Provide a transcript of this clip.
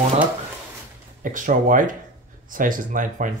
Monarc extra wide, size is 9.5.